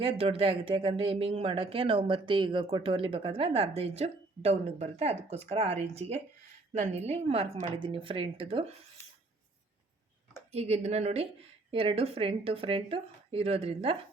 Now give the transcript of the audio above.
ದೊಡ್ಡದೇ ಆಗುತ್ತೆ. ಯಾಕಂದರೆ ಎಮ್ಮಿಂಗ್ ಮಾಡೋಕ್ಕೆ ನಾವು ಮತ್ತೆ ಈಗ ಕೊಟ್ಟು ಹೊಲಿಬೇಕಾದ್ರೆ ಅದು ಅರ್ಧ ಇಂಚು ಡೌನಿಗೆ ಬರುತ್ತೆ. ಅದಕ್ಕೋಸ್ಕರ 6 ಇಂಚಿಗೆ ನಾನಿಲ್ಲಿ ಮಾರ್ಕ್ ಮಾಡಿದ್ದೀನಿ ಫ್ರಂಟ್ದು. ಈಗ ಇದನ್ನು ನೋಡಿ, ಎರಡು ಫ್ರಂಟು ಫ್ರಂಟು ಇರೋದ್ರಿಂದ.